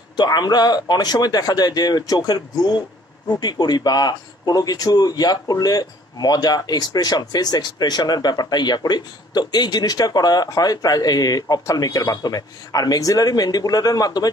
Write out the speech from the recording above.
তো আমরা অনেক সময় দেখা যায় যে চোখের ভ্রু ত্রুটি করি বা কোনো কিছু ইয়া করলে মজা এক্সপ্রেশন, ফেস এক্সপ্রেশনের ব্যাপারটা ইয়া করি। তো এই জিনিসটা করা হয় অপথালমিকের মাধ্যমে। আর ম্যাক্সিলারি ম্যান্ডিবুলারের মাধ্যমে।